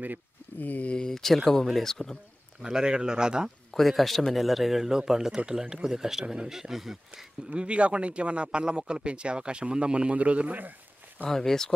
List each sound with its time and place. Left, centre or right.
0.6 s speech: left
0.9 s speech: centre
2.6 s a man's voice: centre
3.7 s speech: centre; by 6.5 s right
6.5 s speech: centre
7.5 s a man's voice: right
11.2 s speech: centre